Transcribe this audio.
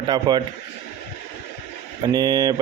ફટાફટ. અને.